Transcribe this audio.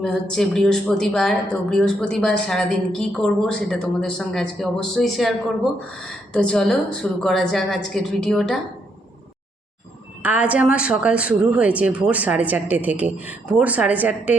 হচ্ছে বৃহস্পতিবার। তো বৃহস্পতিবার সারাদিন কি করব সেটা তোমাদের সঙ্গে আজকে অবশ্যই শেয়ার করব। তো চলো শুরু করা যাক আজকের ভিডিওটা। আজ আমার সকাল শুরু হয়েছে ভোর 4:30 থেকে। ভোর 4:30।